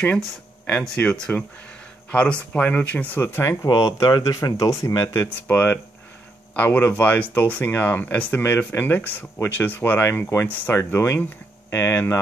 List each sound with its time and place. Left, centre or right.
0.8 s speech: centre; by 3.4 s left
3.6 s speech: left
5.5 s speech: left
10.5 s speech: left
10.8 s speech: left